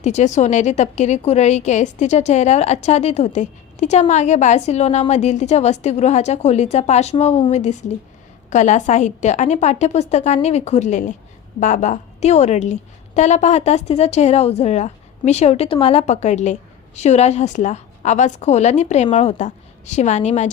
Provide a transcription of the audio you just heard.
तिचे सोनेरी तपकिरी कुरळी केस तिच्या चेहऱ्यावर आच्छादित होते. तिच्या मागे बार्सिलोनामधील तिच्या वसतिगृहाच्या खोलीची पार्श्वभूमी दिसली, कला, साहित्य आणि पाठ्यपुस्तकांनी विखुरलेले. "बाबा," ती ओरडली. त्याला पाहताच तिचा चेहरा उजळला. "मी शेवटी तुम्हाला पकडले." शिवराज हसला. आवाज खोल आणि प्रेमळ होता. "शिवानी, माझी.